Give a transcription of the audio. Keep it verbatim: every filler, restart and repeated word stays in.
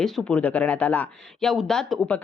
सुपूर्द करण्यात आला. या उदात्त उपक्रम.